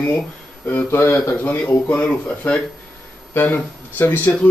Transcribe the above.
To je takzvaný O'Connellův efekt. Ten se vysvětluje.